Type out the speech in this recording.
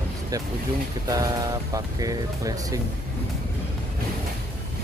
Setiap ujung kita pakai flashing.